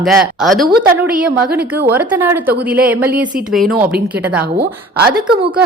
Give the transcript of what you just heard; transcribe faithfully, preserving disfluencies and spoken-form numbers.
அதுவும் தன்னுடைய மகனுக்கு ஒரத்தநாடு தொகுதியில எம்எல்ஏ சீட் வேணும் அப்படின்னு கேட்டதாகவும், அதுக்கு மு க.